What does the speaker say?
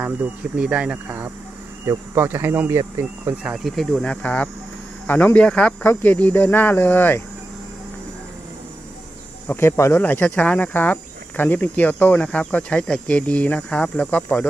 ามดูคลิปนี้ได้นะครับ เดี๋ยวครูปอกจะให้น้องเบียร์เป็นคนสาธิตให้ดูนะครับ น้องเบียร์ครับเข้าเกียร์ D เดินหน้าเลย โอเค ปล่อยรถไหลช้าๆนะครับ คันนี้เป็นเกียร์ออโต้นะครับ ก็ใช้แต่เกียร์ D นะครับ แล้วก็ปล่อยรถ